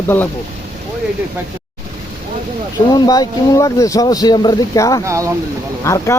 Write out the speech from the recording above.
লাগবো। সুমন ভাই, কেমন লাগছে সরাসরি আমরা দেখা? আলহামদুলিল্লাহ। আর।